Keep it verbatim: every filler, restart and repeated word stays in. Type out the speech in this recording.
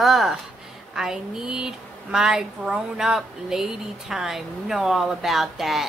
Ugh, I need my grown-up lady time. You know all about that.